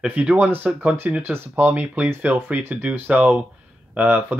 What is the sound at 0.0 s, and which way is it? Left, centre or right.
Speech, centre.